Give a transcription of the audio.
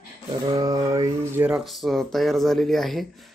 तर ही झेरॉक्स तयार झालेली आहे.